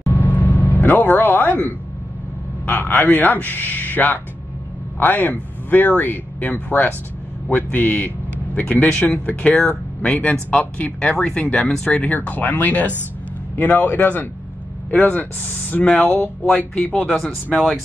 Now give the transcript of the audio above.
And overall, I'm shocked. I am very impressed with the condition, the care, maintenance, upkeep, everything demonstrated here. Cleanliness. You know, it doesn't smell like people. It doesn't smell like